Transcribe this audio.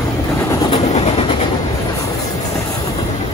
(no speech)